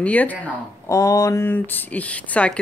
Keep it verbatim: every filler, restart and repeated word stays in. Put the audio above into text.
Genau. Und ich zeige